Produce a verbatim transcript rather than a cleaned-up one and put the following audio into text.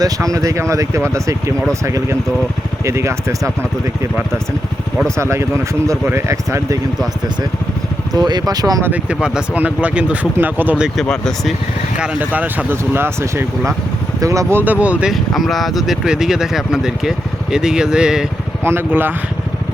সামনে থেকে আমরা দেখতে পারতেছি একটি মোটর সাইকেল কিন্তু এদিকে আসতেছে, আপনারা তো দেখতে পারতেছেন। মোটর সাইকেল কিন্তু অনেক সুন্দর করে এক সাইড দিয়ে কিন্তু আসতেছে। তো এই পাশেও আমরা দেখতে পারতেছি অনেকগুলা কিন্তু শুকনা কদর দেখতে পারতেছি, কারেন্টের তারের সাথে ঝুলা আছে সেইগুলা। তো এগুলা বলতে বলতে আমরা যদি একটু এদিকে দেখাই আপনাদেরকে, এদিকে যে অনেকগুলা।